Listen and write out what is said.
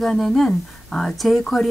시간에는 jQuery.